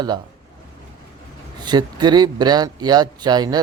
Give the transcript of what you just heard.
शेतकरी ब्रँड या चॅनल.